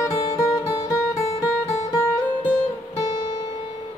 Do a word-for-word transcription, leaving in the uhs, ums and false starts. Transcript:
(no speech)